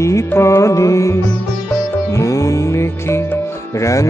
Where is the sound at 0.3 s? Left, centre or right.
Left.